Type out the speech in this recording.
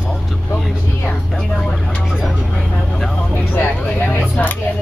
Exactly. I mean, it's not the end.